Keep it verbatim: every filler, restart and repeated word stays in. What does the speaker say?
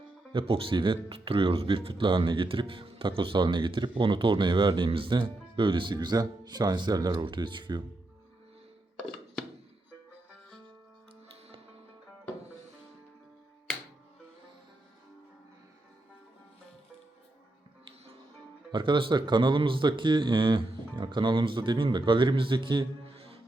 Epoksiyle tutturuyoruz, bir kütle haline getirip, takoz haline getirip onu tornaya verdiğimizde böylesi güzel şaheserler ortaya çıkıyor. Arkadaşlar kanalımızdaki, e, kanalımızda demeyeyim de galerimizdeki